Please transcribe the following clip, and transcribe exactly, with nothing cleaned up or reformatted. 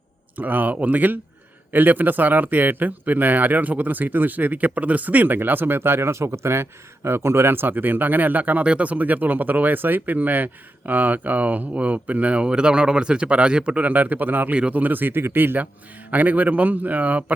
ആ, ഒന്നുകിൽ L D എഫിന്റെ സ്ഥാനാർത്ഥിയായിട്ട് പിന്നെ ആര്യാടൻ ഷൗക്കത്തിന് സീറ്റ് നിഷേധിക്കപ്പെടുന്നൊരു സ്ഥിതി ഉണ്ടെങ്കിൽ ആ സമയത്ത് ആര്യാടൻ ഷൗക്കത്തിനെ ആ, കൊണ്ടുവരാൻ സാധ്യതയുണ്ട്. അങ്ങനെയല്ല, കാരണം അദ്ദേഹത്തെ സംബന്ധിച്ചിടത്തോളം പത്തറുപത് വയസ്സായി, പിന്നെ ആ, ആ, പിന്നെ ഒരു തവണ അവിടെ മത്സരിച്ച് പരാജയപ്പെട്ടു. രണ്ടായിരത്തി പതിനാറിൽ ഇരുപത്തൊന്നിന് സീറ്റ് കിട്ടിയില്ല. അങ്ങനെയൊക്കെ വരുമ്പം ആ,